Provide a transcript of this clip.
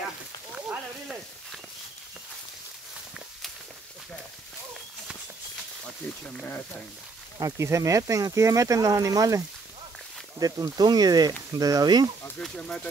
Aquí se meten. Aquí se meten los animales de Tuntún y de David. Aquí se meten.